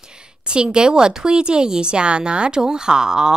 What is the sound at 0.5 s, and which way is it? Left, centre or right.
Speech, right.